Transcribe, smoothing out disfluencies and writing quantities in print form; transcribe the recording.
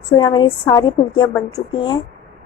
सो यहाँ मेरी सारी फुल्कियाँ बन चुकी हैं।